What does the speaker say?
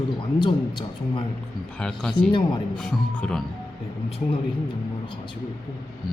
저도 완전 진짜 정말 그럼 발까지 흰 양말입니다. 그러네. 네, 엄청나게 흰 양말을 가지고 있고.